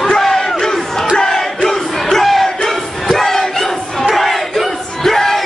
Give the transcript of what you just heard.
Grey Goose, Grey Goose, Grey Goose, Grey Goose, Grey Goose, Grey.